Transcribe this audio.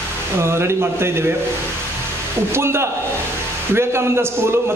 Ready ಮಾಡ್ತಾ ಇದ್ದೇವೆ. Uppunda Vivekananda school.